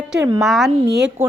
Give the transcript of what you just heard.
মান নিয়ে।